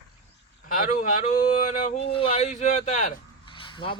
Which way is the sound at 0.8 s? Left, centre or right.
Left.